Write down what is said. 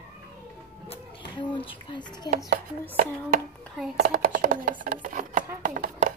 I want you guys to guess from the sound what kind of texture this is, like tapping on.